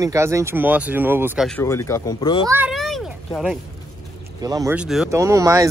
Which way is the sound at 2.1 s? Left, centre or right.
Left.